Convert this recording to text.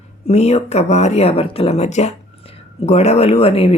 మీ యొక్క భార్యాభర్తల మధ్య గొడవలు అనేవి.